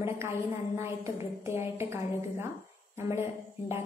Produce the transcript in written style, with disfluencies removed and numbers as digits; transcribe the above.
നമ്മുടെ കൈ നന്നായിട്ട് വൃത്തിയായിട്ട് കഴുകുക. നമ്മൾ ഉണ്ടാക്കുന്ന.